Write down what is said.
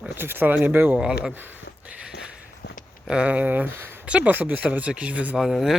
Znaczy wcale nie było, ale trzeba sobie stawiać jakieś wyzwania, nie?